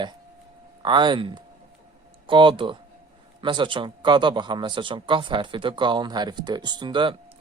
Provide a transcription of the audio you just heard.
An, qad. Məsəl üçün, qada baxan, məsəl üçün, qaf hərfidir, qalın hərfdir. Üstündə.